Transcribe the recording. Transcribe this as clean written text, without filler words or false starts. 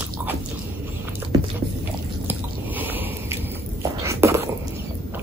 (no speech)